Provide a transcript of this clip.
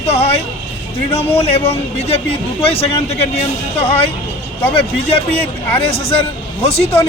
হয়। তৃণমূল এবং বিজেপি দুটোই সেখান থেকে নিয়ন্ত্রিত হয়। তবে বিজেপি আরএসএসের ঘোষিত।